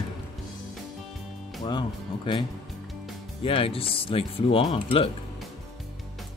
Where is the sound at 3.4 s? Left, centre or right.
Left.